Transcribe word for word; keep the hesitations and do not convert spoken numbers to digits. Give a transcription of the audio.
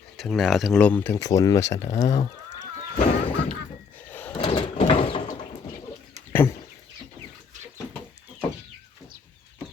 ทั้งหนาวทั้งลมทั้งฝนว่าซั่นอ้าว.